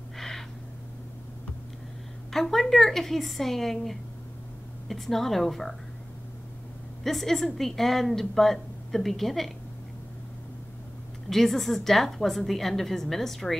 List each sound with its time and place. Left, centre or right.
0.2 s owl: centre
2.3 s a woman's voice: centre
7.0 s a woman's voice: centre
11.2 s a woman's voice: centre